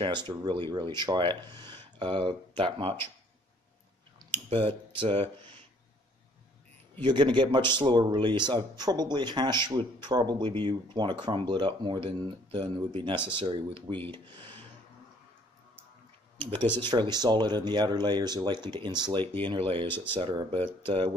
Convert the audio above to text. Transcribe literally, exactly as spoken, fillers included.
Chance to really, really try it uh, that much. But uh, you're gonna get much slower release. I probably hash would probably be, you'd wanna crumble it up more than, than would be necessary with weed, because it's fairly solid and the outer layers are likely to insulate the inner layers, et cetera. But uh,